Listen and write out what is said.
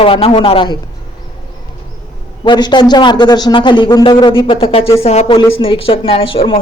रवाना होणार आहे. वरिष्ठांच्या मार्गदर्शनाखाली गुंडविरोधी पथकाचे सहा पोलीस निरीक्षक ज्ञानेश्वर.